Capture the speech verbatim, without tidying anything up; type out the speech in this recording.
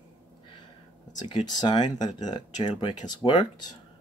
That's a good sign that the jailbreak has worked.